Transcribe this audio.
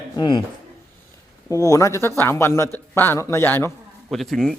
โอ้น่าจะสัก3 วันนะป้าเนาะนายายเนาะกว่าจะถึง